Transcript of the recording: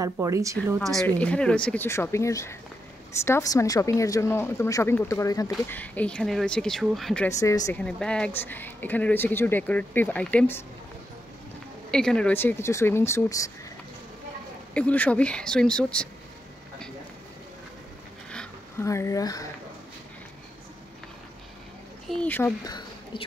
তারপরেই ছিল হচ্ছে আর এখানে রয়েছে কিছু শপিংয়ের স্টাফস, মানে শপিংয়ের জন্য তোমরা শপিং করতে পারো এখান থেকে। এইখানে রয়েছে কিছু ড্রেসেস, এখানে ব্যাগস, এখানে রয়েছে কিছু ডেকোরেটিভ আইটেমস, এখানে রয়েছে কিছু সুইমিং স্যুটস, এগুলো সবই সুইম স্যুটস। আর এই সব কিছু।